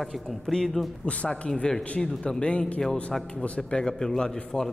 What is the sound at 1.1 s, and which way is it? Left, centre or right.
Speech, left.